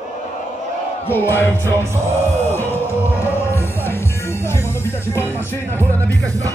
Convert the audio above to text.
Wołają wciąż. Siemano, wita cię pan maszyna, chora nawika się.